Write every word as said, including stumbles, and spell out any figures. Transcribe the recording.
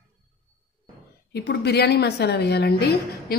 ఇప్పుడు బిర్యానీ మసాలా వేయాలండి. నేను